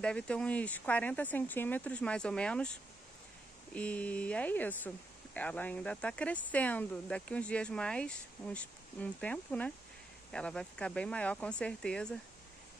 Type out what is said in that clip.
Deve ter uns 40 centímetros mais ou menos. E é isso. Ela ainda tá crescendo. Daqui uns dias mais, um tempo, né? Ela vai ficar bem maior com certeza.